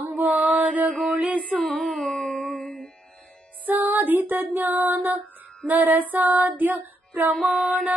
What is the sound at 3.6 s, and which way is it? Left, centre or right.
Music, right.